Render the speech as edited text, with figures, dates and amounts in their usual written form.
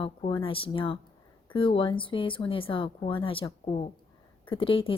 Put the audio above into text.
구원하시며 그 원수의 손에서 구원하셨고 그들의.